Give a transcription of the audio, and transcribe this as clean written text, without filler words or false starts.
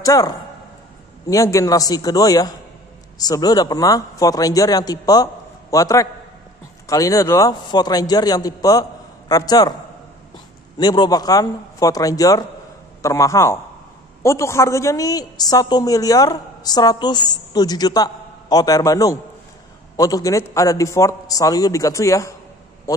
Raptor. Ini yang generasi kedua ya. Sebelumnya udah pernah Ford Ranger yang tipe Wildtrak. Kali ini adalah Ford Ranger yang tipe Raptor. Ini merupakan Ford Ranger termahal. Untuk harganya nih 1 miliar 107 juta OTR Bandung. Untuk unit ada di Ford Saluyu di Gatsu ya.